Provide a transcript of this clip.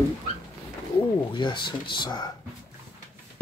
Oh yes, it's.